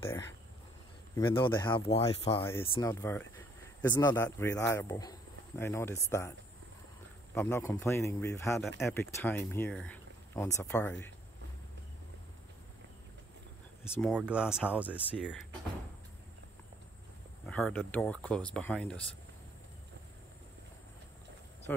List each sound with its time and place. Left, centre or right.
0.0 s speech: centre
2.9 s speech: centre
7.3 s speech: centre
8.5 s speech: centre
13.8 s speech: centre
17.5 s speech: centre